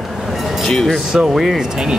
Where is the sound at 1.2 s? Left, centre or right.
Centre.